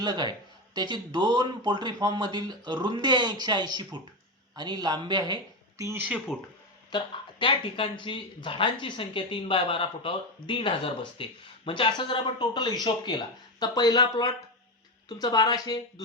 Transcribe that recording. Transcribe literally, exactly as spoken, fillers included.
आहे त्याची दोन पोल्ट्री फार्ममधील रुंदी आहे एकशे ऐंशी फूट आणि लांबी आहे तीनशे फूट. तर त्या ठिकाणची झाडांची संख्या तीन बाय बारा फुटावर दीड हजार बसते. म्हणजे असं जर आपण टोटल हिशोब केला तर पहिला प्लॉट तुमचा बाराशे.